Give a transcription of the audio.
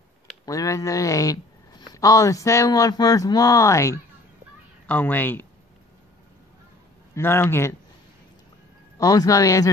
1 8. Oh, the same one first. Why? Oh wait. No, I don't get it. Oh, it's gotta be answered.